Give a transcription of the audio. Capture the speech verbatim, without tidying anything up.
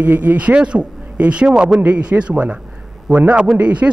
Ya ishe su, ya ishe mu abin da ya ishe su mana, wannan abin da ya ishe.